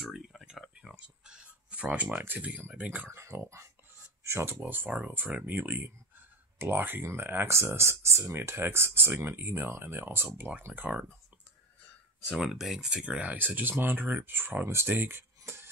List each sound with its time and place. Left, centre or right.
0.0 s a sound: centre
0.9 s a sound: centre
2.7 s speech: right
3.1 s speech: right
4.6 s speech: right
7.5 s speech: right
12.4 s speech: centre
13.0 s speech: right